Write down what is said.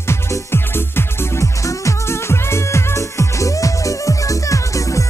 I'm gonna brighten up your darkest.